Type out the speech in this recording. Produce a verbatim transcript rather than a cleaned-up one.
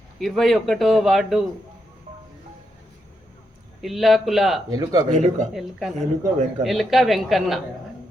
ఇరవై ఒకటో వార్డు ఇల్లాకుల ఎలుక ఎలుక ఎలుక ఎలుక వెంకన్న. ఎలుక వెంకన్న.